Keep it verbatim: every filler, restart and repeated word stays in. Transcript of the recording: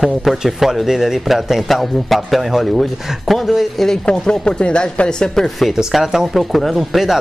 Com o portfólio dele ali para tentar algum papel em Hollywood. Quando ele encontrou a oportunidade, parecia perfeito. Os caras estavam procurando um predador.